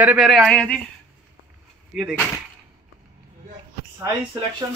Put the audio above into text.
प्यारे प्यारे आए हैं जी, ये देखिए साइज सिलेक्शन।